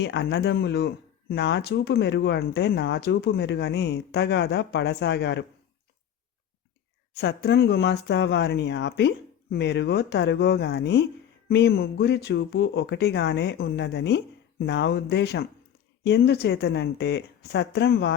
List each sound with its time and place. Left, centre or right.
0.0 s speech: left
7.2 s speech: left